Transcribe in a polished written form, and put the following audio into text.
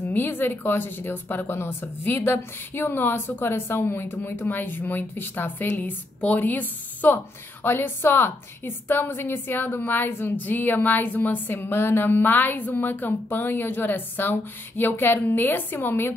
Misericórdias de Deus para com a nossa vida e o nosso coração muito, muito, mas muito está feliz por isso. Olha só, estamos iniciando mais um dia, mais uma semana, mais uma campanha de oração e eu quero nesse momento